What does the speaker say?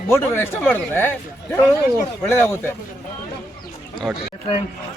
ಬೋಟುಗಳು ಎಷ್ಟ ಮಾಡಿದ್ರೆ ಜನಗಳು ಒಳ್ಳೇದಾಗುತ್ತೆ. ಓಕೆ. ಫ್ರೆಂಡ್.